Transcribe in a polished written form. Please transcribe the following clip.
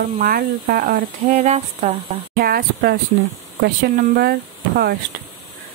मार्ग का अर्थ है रास्ता। अभ्यास प्रश्न, question number first.